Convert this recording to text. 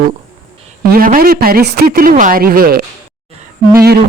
ఎవరి పరిస్థితులు వారివే. మీరు.